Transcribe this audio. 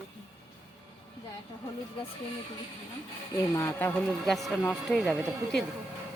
যা একটা হলুদ গাছ টেনে তুলেছিলাম। এই মা, তা হলুদ গাছটা নষ্ট হয়ে যাবে তো, পুঁতে দে।